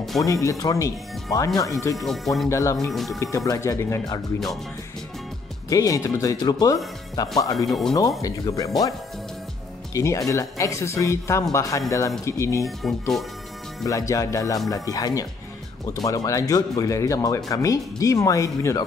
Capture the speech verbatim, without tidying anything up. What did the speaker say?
Komponen elektronik, banyak elektronik komponen dalam ni untuk kita belajar dengan Arduino. Okey, yang ini tadi terlupa, tapak Arduino Uno dan juga breadboard. Ini adalah aksesori tambahan dalam kit ini untuk belajar dalam latihannya. Untuk maklumat lanjut, boleh layari laman web kami di myduino dot.